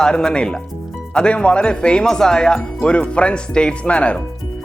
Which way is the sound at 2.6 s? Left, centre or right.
Left.